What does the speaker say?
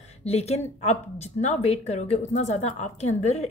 लेकिन आप जितना वेट करोगे उतना ज़्यादा आपके अंदर।